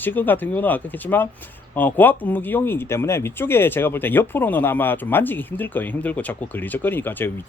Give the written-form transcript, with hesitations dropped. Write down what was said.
지금 같은 경우는 아까 했지만 고압 분무기용이기 때문에 위쪽에 제가 볼 때 옆으로는 아마 좀 만지기 힘들 거예요. 힘들고 자꾸 걸리적거리니까 제가.